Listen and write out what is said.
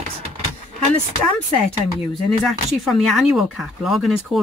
And the stamp set I'm using is actually from the annual catalogue and is called